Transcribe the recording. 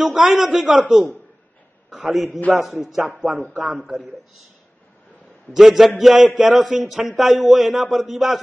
કાંઈ નથી કરતું, ખાલી દિવાસળી ચાપવાનું કામ કરી રહી છે. જે જગ્યાએ કેરોસીન છંટાયું હોય એના પર દિવાસળી.